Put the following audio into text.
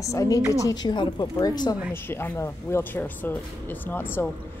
I need to teach you how to put brakes on the machine, on the wheelchair, so it's not so.